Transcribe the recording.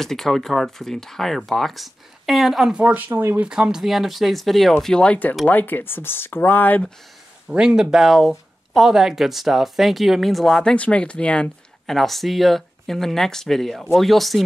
Here's the code card for the entire box. And unfortunately, we've come to the end of today's video. If you liked it, like it, subscribe, ring the bell, all that good stuff. Thank you. It means a lot. Thanks for making it to the end, and I'll see you in the next video. Well, you'll see